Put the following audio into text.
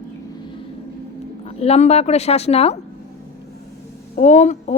লম্বা করে শ্বাস নাও। ওম।